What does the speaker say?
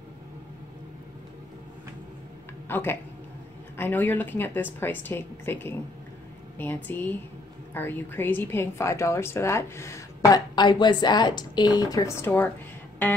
Okay, I know you're looking at this price tag thinking, Nancy, are you crazy paying $5 for that? But I was at a thrift store.